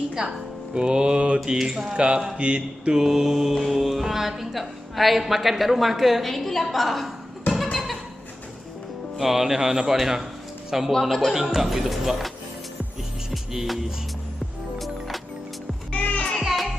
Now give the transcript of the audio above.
Tingkap. Oh, tingkap gitu. Ah, tingkap. Hai, makan kat rumah ke? Yang itu lapar. Oh, ni ha, nampak ni ha. Sambung nak buat tingkap gitu sebab. Ish, ish, ish, ish. Okay guys.